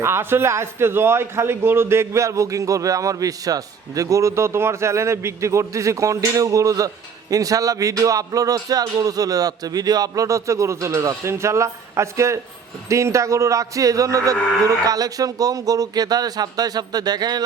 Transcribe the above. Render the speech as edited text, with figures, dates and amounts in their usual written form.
আসলে আজকে জয় খালি গরু দেখবে আর বুকিং করবে, আমার বিশ্বাস যে গরু তো তোমার চ্যানেলে বিক্রি করতেছি কন্টিনিউ গরু ইনশাল্লাহ ভিডিও আপলোড হচ্ছে আর গরু চলে যাচ্ছে, ভিডিও আপলোড হচ্ছে গরু চলে যাচ্ছে। ইনশাল্লাহ আজকে তিনটা গরু রাখছি এই জন্য যে গরু কালেকশন কম, গরু ক্রেতারে সপ্তাহে সপ্তাহে দেখাই।